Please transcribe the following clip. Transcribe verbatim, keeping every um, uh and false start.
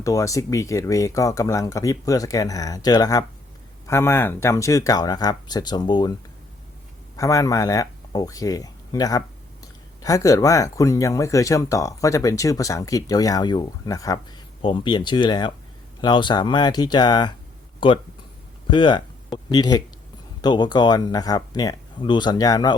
ตัว Zigbee Gateway ก็กำลังกระพริบเพื่อสแกนหาเจอแล้วครับ ผ้าม่านจำชื่อเก่านะครับ เสร็จสมบูรณ์ ผ้าม่านมาแล้ว โอเคนะครับ ถ้าเกิดว่าคุณยังไม่เคยเชื่อมต่อก็จะเป็นชื่อภาษาอังกฤษยาวๆอยู่นะครับ ผมเปลี่ยนชื่อแล้ว เราสามารถที่จะกดเพื่อ detect ตัวอุปกรณ์นะครับ เนี่ยดูสัญญาณว่า